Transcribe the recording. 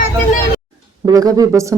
Belagavi bus.